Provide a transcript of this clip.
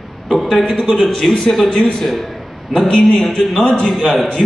ડોક્ટરે કીધું કે જો જીવશે તો જીવશે, નક્કી નહીં, જો ન જીવશે.